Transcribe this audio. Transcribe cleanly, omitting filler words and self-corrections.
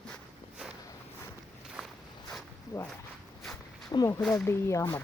Voilà. Ama o kadar da iyi yağmadı.